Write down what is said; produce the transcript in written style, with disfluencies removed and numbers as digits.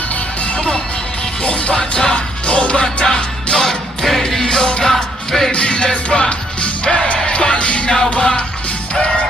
Come on. 오빠차 오빠차 널 데리러 가. Baby, let's rock. 빨리 나와.